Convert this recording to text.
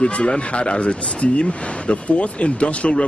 Switzerland had as its theme the Fourth Industrial